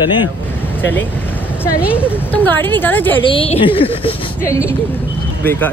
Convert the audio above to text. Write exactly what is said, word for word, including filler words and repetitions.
चलें चले चले, तुम गाड़ी निकालो। चले चले। बेकार।